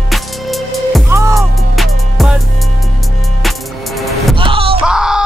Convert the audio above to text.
Oh!